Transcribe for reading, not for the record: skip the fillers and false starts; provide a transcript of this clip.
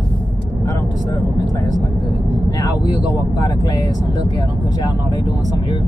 I don't disturb them in class like that. Now, I will go up by the class and look at them because y'all know they doing some.